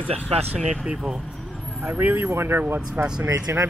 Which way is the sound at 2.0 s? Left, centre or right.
Right.